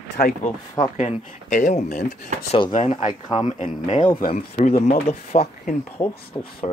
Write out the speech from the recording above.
type of fucking ailment. So then I come and mail them through the motherfucking postal service.